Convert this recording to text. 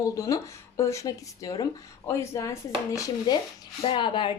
Olduğunu ölçmek istiyorum. O yüzden sizinle şimdi beraber.